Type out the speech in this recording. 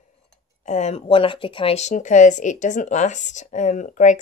One application, because it doesn't last. Greg